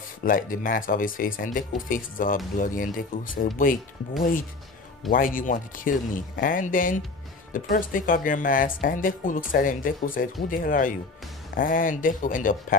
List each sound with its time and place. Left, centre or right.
0.2 s speech: left